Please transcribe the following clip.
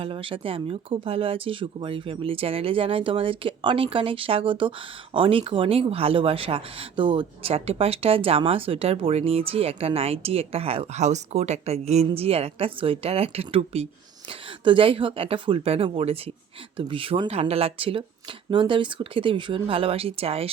ভালোবাসাতে আমিও খুব ভালো আছি। সুকুমারী ফ্যামিলি চ্যানেলে জানাই তোমাদেরকে অনেক অনেক স্বাগত, অনেক অনেক ভালোবাসা। তো চারটে পাঁচটা জামা সোয়েটার পরে নিয়েছি, একটা নাইটি, একটা হাউস কোট, একটা গেঞ্জি আর একটা সোয়েটার, একটা টুপি। তো যাই হোক, একটা ফুল প্যান্টও পরেছি। তো ভীষণ ঠান্ডা লাগছিল। নোনতা বিস্কুট খেতে ভীষণ ভালোবাসি, চায়ের।